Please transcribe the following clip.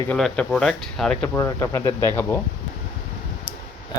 গেল একটা প্রোডাক্ট। আরেকটা প্রোডাক্ট আপনাদের দেখাবো।